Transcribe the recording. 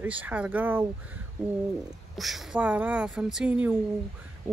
تعيش حارقه وشفاره، فهمتيني؟